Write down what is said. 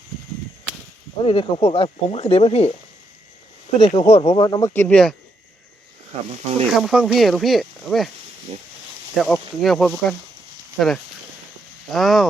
เอานี่ข้าวโพดไอ้ผมก็เด็ดไหมพี่ พี่เด็ดข้าวโพดผมเอามากินพี่ ครับมาฟังนี่ คำฟังพี่ลูกพี่เอาไหม จับเอาเงี้ยพอกัน นั่นน่ะ อ้าว